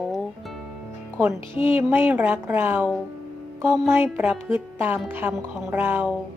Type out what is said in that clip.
คนที่ไม่รักเรา ก็ไม่ประพฤติตามคำของเรา